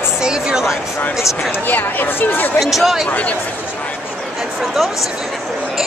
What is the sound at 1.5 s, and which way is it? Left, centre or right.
Speech, left.